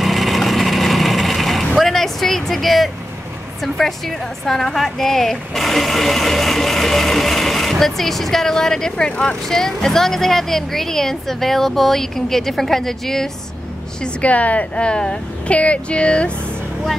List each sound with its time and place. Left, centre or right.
0.0 s vehicle: centre
1.8 s a sound: centre
3.6 s speech: centre
14.0 s a woman's voice: left